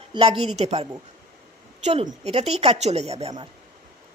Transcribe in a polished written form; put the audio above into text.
লাগিয়ে দিতে পারবো। চলুন, এটাতেই কাজ চলে যাবে আমার।